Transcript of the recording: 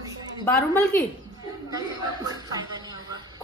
बारूमल की।